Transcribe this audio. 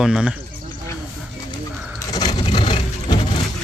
Nó nè.